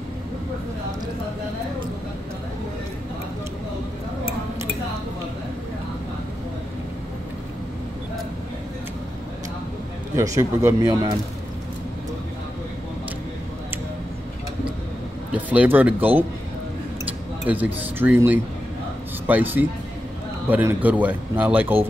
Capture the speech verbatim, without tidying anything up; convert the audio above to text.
Yeah, super good meal, man. The flavor of the goat is extremely spicy, but in a good way, not like over.